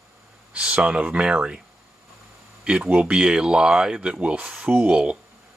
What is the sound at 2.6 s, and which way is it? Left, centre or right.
Speech, centre.